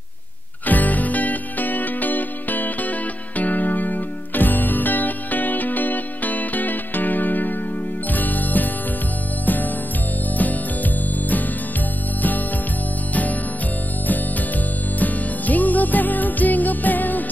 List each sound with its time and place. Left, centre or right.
0.7 s music: left
10.3 s music: left
15.0 s music: left